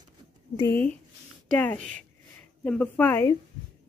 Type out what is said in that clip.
The dash. Number 5.